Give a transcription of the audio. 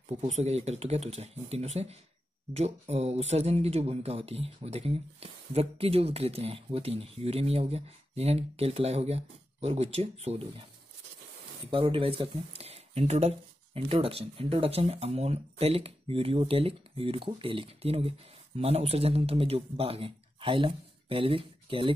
फुफ्फुस हो गया, यकृत हो गया, त्वचा, इन तीनों से जो उत्सर्जन की जो भूमिका होती है वो देखेंगे। वृक्क की जो विकृतियां हैं वो तीन है, यूरेमिया हो गया, रीनल कैलकुलाई हो गया और गुच्छ शोध हो गया। एक बार और रिवाइज करते हैं। इंट्रोडक्शन में अमोनोटेलिक, यूरियोटेलिक, यूरिकोटेलिक तीन हो गए। मानव उत्सर्जन तंत्र में जो भाग है, hilum, pelvic, calyx.